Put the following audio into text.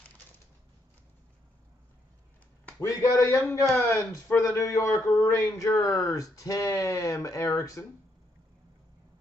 We got a Young Guns for the New York Rangers, Tim Erixon.